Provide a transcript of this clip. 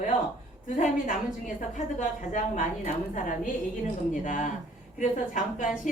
두 사람이 남은 중에서 카드가 가장 많이 남은 사람이 이기는 겁니다. 그래서 잠깐.